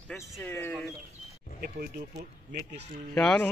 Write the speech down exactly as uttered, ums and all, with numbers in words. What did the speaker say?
Pesce. E poi dopo mette su. Piano.